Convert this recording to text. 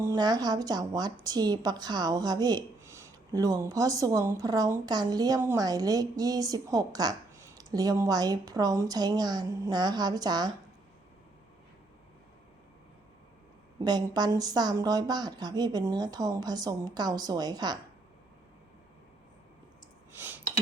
นะคะพี่จ๋าวัดชีปะขาวค่ะพี่ หลวงพ่อสวงพร้อมการเลี่ยมหมายเลข 26 ค่ะ เลี่ยมไว้พร้อมใช้งานนะคะพี่จ๋า แบ่งปัน 300 บาทค่ะพี่เป็นเนื้อทองผสมเก่าสวยค่ะ